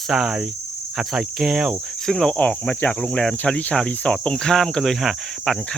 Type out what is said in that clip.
ทรายหาดทรายแก้ว ซึ่งเราออกมาจากโรงแรมชาลิชารีสอร์ทตรงข้ามกันเลยค่ะ ปั่น